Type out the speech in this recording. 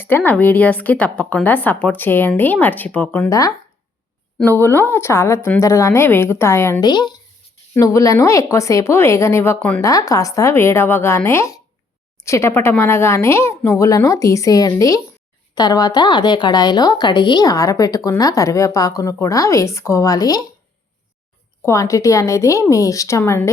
నా వీడియోస్కి తప్పకుండా సపోర్ట్ చేయండి మర్చిపోకుండా. నువ్వులు చాలా తొందరగానే వేగుతాయండి. నువ్వులను ఎక్కువసేపు వేగనివ్వకుండా కాస్త వేడవగానే చిటపటమనగానే నువ్వులను తీసేయండి. తర్వాత అదే కడాయిలో కడిగి ఆరబెట్టుకున్న కరివేపాకును కూడా వేసుకోవాలి. క్వాంటిటీ అనేది మీ ఇష్టం అండి.